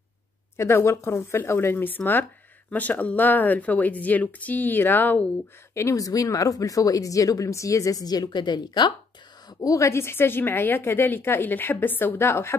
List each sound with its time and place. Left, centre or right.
0.6 s speech: left
1.9 s a woman's voice: left
5.9 s speech: left
9.5 s a woman's voice: left